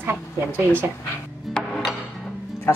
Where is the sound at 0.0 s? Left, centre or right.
Right.